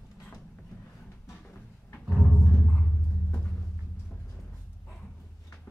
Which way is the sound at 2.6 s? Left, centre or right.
Centre.